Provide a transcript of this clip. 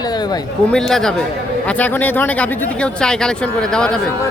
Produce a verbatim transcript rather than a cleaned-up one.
ভাই। কুমিল্লা যাবে। আচ্ছা, এখন এই ধরনের গাভী যদি কেউ চায় কালেকশন করে দেওয়া যাবে?